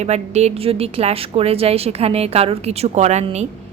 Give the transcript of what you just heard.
এবার ডেট যদি ক্ল্যাশ করে যায় সেখানে কারোর কিছু করার নেই।